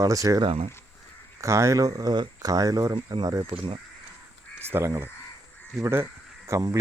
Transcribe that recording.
പാടശേഖരമാണ് കായലോരം എന്നറിയപ്പെടുന്ന സ്ഥലങ്ങൾ. ഇവിടെ.